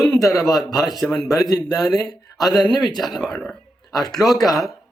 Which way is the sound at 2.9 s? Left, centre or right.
Centre.